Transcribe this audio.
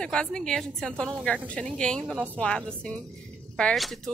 Tem quase ninguém, a gente sentou num lugar que não tinha ninguém do nosso lado, assim, perto e tudo.